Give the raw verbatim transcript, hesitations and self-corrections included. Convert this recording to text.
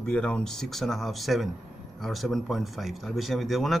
Be around six and half, seven R seven point five. তার বেশি আমি দেবো না।